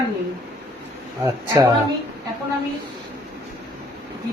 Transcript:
নেই। আচ্ছা। এখন আমি।